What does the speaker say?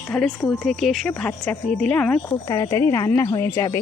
তাহলে স্কুল থেকে এসে ভাত চাপিয়ে দিলে আমার খুব তাড়াতাড়ি রান্না হয়ে যাবে।